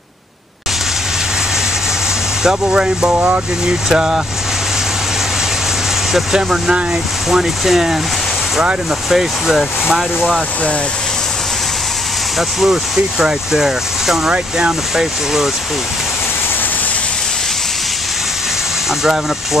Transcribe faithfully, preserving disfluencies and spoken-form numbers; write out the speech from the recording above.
Double Rainbow, Ogden, Utah, September ninth, twenty ten, right in the face of the mighty Wasatch. That's Lewis Peak right there. It's coming right down the face of Lewis Peak. I'm driving up toward